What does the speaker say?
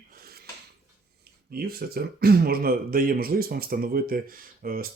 І все це дає можливість вам встановити.